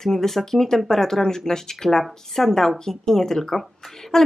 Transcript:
Tymi wysokimi temperaturami, żeby nosić klapki, sandałki i nie tylko. Ale